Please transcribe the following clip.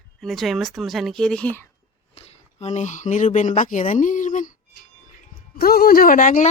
અને જો એ મસ્ત મજાની કેરી છે. અને નીરુબેન બાકી હતા ને. નીરુબેન, તું હું જો ડાગલા.